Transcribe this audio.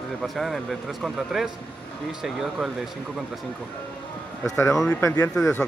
Participación en el de 3 contra 3 y seguido con el de 5 contra 5. Estaremos muy pendientes de su